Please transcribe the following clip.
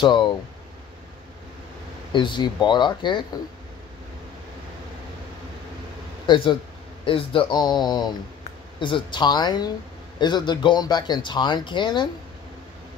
So, is the Bardock canon? Is it the going back in time canon?